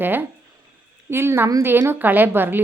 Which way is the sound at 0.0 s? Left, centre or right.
Right.